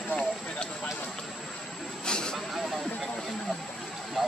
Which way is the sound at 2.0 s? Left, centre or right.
Centre.